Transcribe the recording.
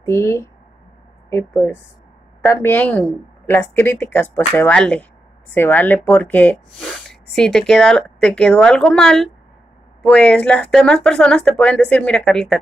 Ti. Y pues también las críticas, pues se vale porque si te quedó algo mal, pues las demás personas te pueden decir: mira, Karlita,